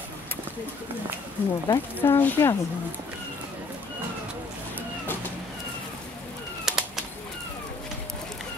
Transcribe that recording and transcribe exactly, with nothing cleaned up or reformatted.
Nuovezza audiaua.